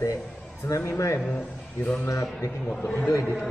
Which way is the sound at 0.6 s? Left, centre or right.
Left.